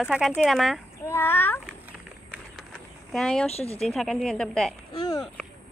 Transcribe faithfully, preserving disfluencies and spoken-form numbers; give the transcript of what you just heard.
擦干净了吗？有。刚刚用湿纸巾擦干净了，对不对？嗯。